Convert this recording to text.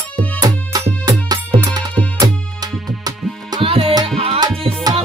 अरे आज।